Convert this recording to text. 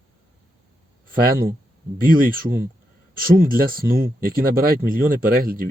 Фену, білий шум, шум для сну, які набирають мільйони переглядів.